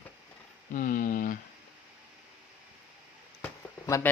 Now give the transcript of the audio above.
มันเป็น